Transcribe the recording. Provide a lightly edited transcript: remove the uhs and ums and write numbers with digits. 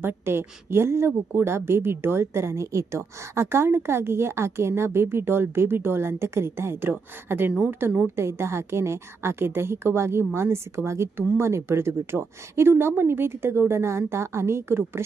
ಬಟ್ಟೆ ಎಲ್ಲವೂ ಕೂಡ ಬೇಬಿ ಡಾಲ್ ಥರನೇ ಇತ್ತು. ಆ ಕಾರಣಕ್ಕಾಗಿಯೇ ಆಕೆಯನ್ನ baby doll baby doll ಅಂತ ಕರೀತಾ ಇದ್ರು. ಆದರೆ ನೋಡ್ತಾ ನೋಡ್ತಾ ಇದ್ದ ಹಾಗೇನೆ ಆಕೆ ದೈಹಿಕವಾಗಿ ಮಾನಸಿಕವಾಗಿ ತುಂಬಾನೇ ಬೆಳೆದು ಬಿಟ್ರು. ಇದು ನಮ್ಮ ನಿವೇದಿತಾ ಗೌಡನ ಅಂತ ಅನೇಕರು ಪ್ರಶ್ನೆ.